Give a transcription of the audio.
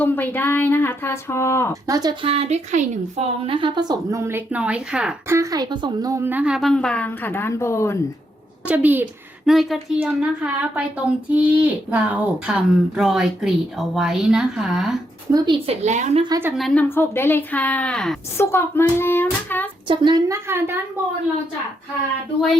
ลงไปได้นะคะ ถ้าชอบ เราจะทาด้วยไข่หนึ่งฟองนะคะ ผสมนมเล็กน้อยค่ะ ทาไข่ผสมนมนะคะ บางๆค่ะด้านบน จะบีบเนยกระเทียมนะคะ ไปตรงที่เราทำรอยกรีดเอาไว้นะคะ เมื่อบีบเสร็จแล้วนะคะ จากนั้นนำเข้าอบได้เลยค่ะ สุกออกมาแล้วนะคะ จากนั้นนะคะด้านบนเราจะทาด้วย